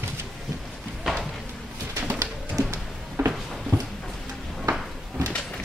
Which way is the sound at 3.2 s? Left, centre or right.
Right.